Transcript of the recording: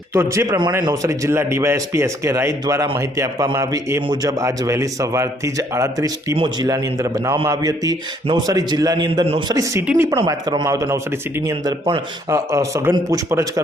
તો જે પ્રમાણે નવસારી જિલ્લા ડીવાયએસપી એસકે રાય દ્વારા માહિતી આપવામાં આવી એ મુજબ આજ વહેલી સવારથી જ 38 ટીમો જિલ્લાની અંદર બનાવવામાં આવી હતી. નવસારી જિલ્લાની અંદર, નવસારી સિટીની પણ વાત કરવામાં આવે તો નવસારી સિટીની અંદર પણ સઘન પૂછપરછ.